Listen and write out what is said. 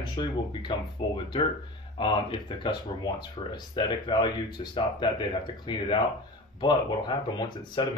Eventually will become full with dirt. If the customer wants for aesthetic value to stop that, they'd have to clean it out. But what will happen once it sediments